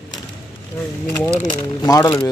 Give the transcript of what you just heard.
ఈ model. Model.